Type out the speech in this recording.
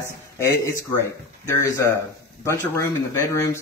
It's great. There is a bunch of room in the bedrooms.